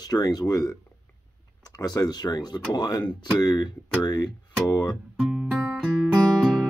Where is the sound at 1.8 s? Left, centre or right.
Left.